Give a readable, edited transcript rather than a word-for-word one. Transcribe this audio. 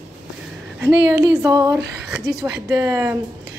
هنايا ليزور خديت واحد.